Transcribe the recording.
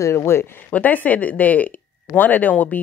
or what. But they said that one of them will be